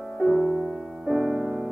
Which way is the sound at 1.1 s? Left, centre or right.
Centre.